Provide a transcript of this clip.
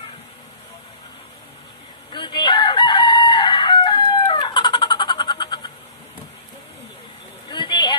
Good day. Good day.